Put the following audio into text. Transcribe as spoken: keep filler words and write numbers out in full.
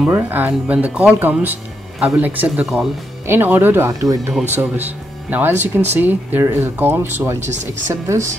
And when the call comes, I will accept the call in order to activate the whole service. Now as you can see, there is a call, so I'll just accept this.